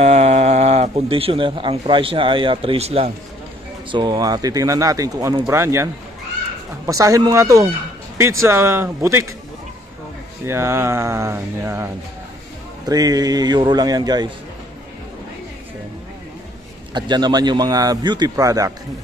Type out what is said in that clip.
Conditioner, ang price niya ay 3 lang. So titingnan natin kung anong brand yan. Basahin mo nga to. Pizza Boutique. Yan, yan. 3 euro lang yan, guys. So, at dyan naman yung mga beauty product.